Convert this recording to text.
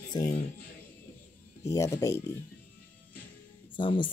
Seeing the other baby. So I'm gonna